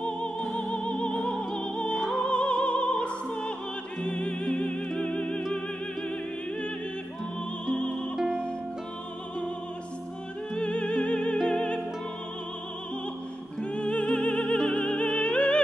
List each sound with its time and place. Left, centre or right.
0.0 s music: centre
7.6 s music: centre
10.5 s music: left
13.6 s music: left